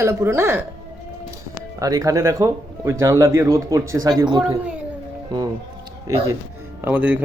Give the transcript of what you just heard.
গেল পুরো না। আর এখানে দেখো ওই জানলা দিয়ে রোদ পড়ছে সাজির মুখে। এই যে আমাদের এখানে।